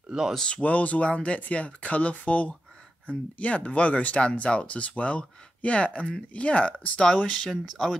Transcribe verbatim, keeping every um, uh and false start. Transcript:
A lot of swirls around it, yeah, colourful, and yeah, the logo stands out as well. Yeah, and yeah, stylish, and I would.